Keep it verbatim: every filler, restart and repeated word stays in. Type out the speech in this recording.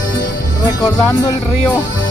Recordando el río.